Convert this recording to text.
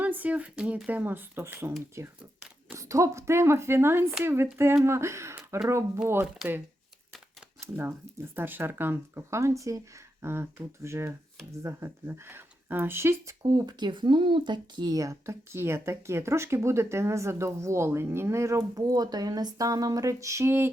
Фінансів і тема стосунків. Стоп, тема фінансів і тема роботи. Да, старший аркан коханці. Тут вже шість кубків. Ну, таке, таке, таке. Трошки будете незадоволені ні роботою, ні станом речей.